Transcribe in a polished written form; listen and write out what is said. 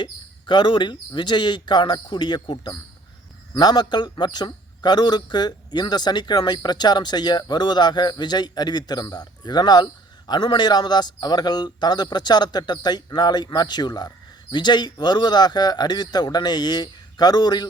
கரூரில் விஜயை காணக்கூடிய கூட்டம். நாமக்கல் மற்றும் கரூருக்கு இந்த சனிக்கிழமை பிரச்சாரம் செய்ய வருவதாக விஜய் அறிவித்திருந்தார். இதனால் அன்புமணி ராமதாஸ் அவர்கள் தனது பிரச்சார திட்டத்தை நாளை மாற்றியுள்ளார். விஜய் வருவதாக அறிவித்த உடனேயே கரூரில்